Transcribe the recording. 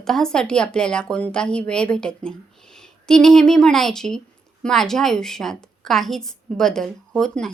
स्वतःसाठी आपल्याला कोणताही वेळ भेटत नाही. ती नेहमी म्हणायची, माझ्या आयुष्यात काहीच बदल होत नाही.